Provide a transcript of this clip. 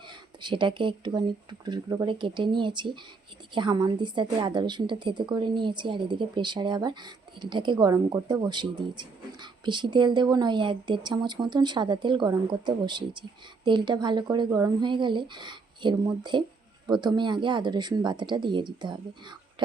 তো সেটাকে একটুখানি টুকরো টুকরো করে কেটে নিয়েছি। এদিকে হামানদিস্তাতে আদা রসুনটা থেতো করে নিয়েছি, আর এদিকে প্রেশারে আবার তেলটাকে গরম করতে বসিয়ে দিয়েছি। বেশি তেল দেবো না, ওই 1-1.5 চামচ মতন সাদা তেল গরম করতে বসিয়েছি। তেলটা ভালো করে গরম হয়ে গেলে এর মধ্যে প্রথমে আগে আদা রসুন বাটাটা দিয়ে দিতে হবে। ওটা।